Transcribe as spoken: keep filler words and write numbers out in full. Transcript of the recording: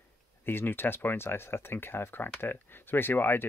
These new test points, I, I think I've cracked it. So basically what I do